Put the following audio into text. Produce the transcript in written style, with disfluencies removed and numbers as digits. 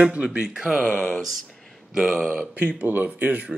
Simply because the people of Israel.